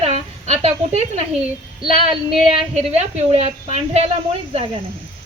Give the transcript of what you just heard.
आता कुठेच नाही. लाल, निळ्या, हिरव्या, पिवळ्यात पांढऱ्याला मुळीच जागा नाही.